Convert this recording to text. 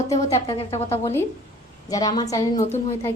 হতে হতে আপনাকে একটা কথা বলি, যারা আমার চ্যানেল নতুন হয়ে থাকে।